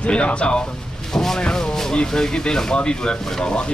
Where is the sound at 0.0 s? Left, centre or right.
Left.